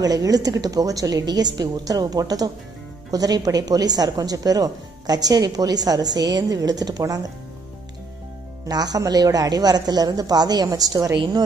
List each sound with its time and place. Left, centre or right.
0.0 s a woman's voice: centre
8.6 s a woman's voice: centre